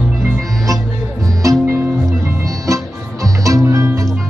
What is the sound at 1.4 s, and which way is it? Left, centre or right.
Music, right.